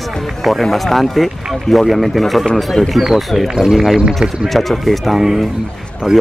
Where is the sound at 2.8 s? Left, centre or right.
Centre.